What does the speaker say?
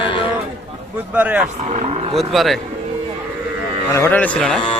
বুধবারে আসছি। বুধবারে, মানে হোটেলে ছিল না?